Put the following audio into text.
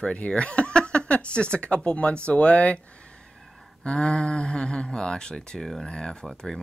Right here. It's just a couple months away. Well, actually 2.5, what, 3